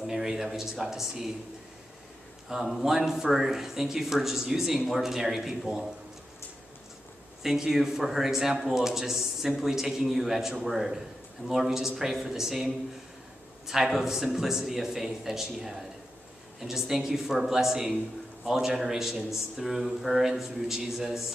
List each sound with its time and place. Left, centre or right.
0.0 s speech: centre
2.5 s speech: centre
7.4 s a man's voice: centre